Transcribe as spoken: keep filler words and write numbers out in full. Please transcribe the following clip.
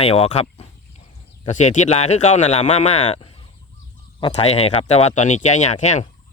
ออกครับ เกษตรทิศลาคือเก่านั่นล่ะมามา มาไถให้ครับ แต่ว่าตอนนี้แกยากแห้ง